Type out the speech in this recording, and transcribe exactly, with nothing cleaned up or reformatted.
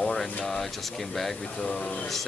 And I just came back with a.